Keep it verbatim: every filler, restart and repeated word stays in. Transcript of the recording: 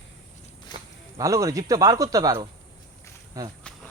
ভালো করে জিভটা বার করতে পারো। হ্যাঁ।